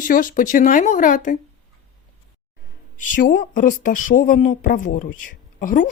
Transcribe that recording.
Що ж, починаємо грати. Що розташовано праворуч? Груша.